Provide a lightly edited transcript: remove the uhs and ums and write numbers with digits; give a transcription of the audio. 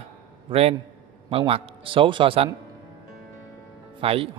Range mở ngoặc số so sánh phẩy.